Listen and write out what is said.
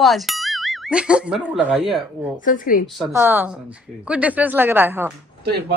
आज। मैंने वो लगाई है वो सनस्क्रीन। हाँ, कुछ डिफरेंस लग रहा है। हाँ। तो एक बार।